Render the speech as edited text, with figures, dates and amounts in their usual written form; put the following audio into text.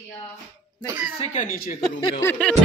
नहीं, इससे क्या नीचे करूं मैं?